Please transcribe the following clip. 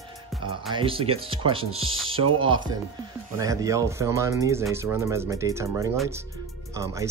I used to get questions so often when I had the yellow film on in these, and I used to run them as my daytime running lights. I